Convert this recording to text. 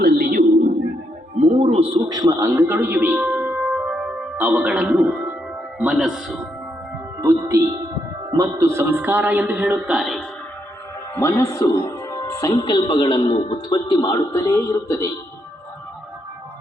ನಲ್ಲಿಯೂ ಮೂರು ಸೂಕ್ಷ್ಮ ಅಂಗಗಳು ಇವೆ. ಅವುಗಳನ್ನು ಮನಸ್ಸು, ಬುದ್ಧಿ ಮತ್ತು ಸಂಸ್ಕಾರ ಎಂದು ಹೇಳುತ್ತಾರೆ. ಮನಸ್ಸು ಸಂಕಲ್ಪಗಳನ್ನು ಉತ್ಪತ್ತಿ ಮಾಡುತ್ತಲೇ ಇರುತ್ತದೆ.